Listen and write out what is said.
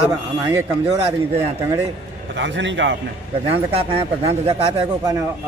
अब हम आएंगे कमजोर आदमी थे यहाँ तंगड़े। प्रधान से नहीं कहा आपने? प्रधान से कहा कहें, प्रधान तो कहता है को कहना।